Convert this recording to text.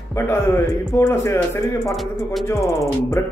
But அது இப்போ உள்ள செலிரியோ பார்க்குறதுக்கு கொஞ்சம் பிரெட்.